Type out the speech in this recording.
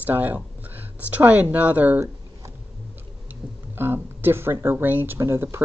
Style. Let's try another different arrangement of the